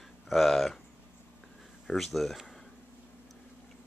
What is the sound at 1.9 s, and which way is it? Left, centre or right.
Speech, centre.